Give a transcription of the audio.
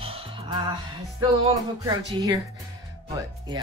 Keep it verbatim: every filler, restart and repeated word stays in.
Ah, uh, I still don't want to put Crouchy here, but yeah.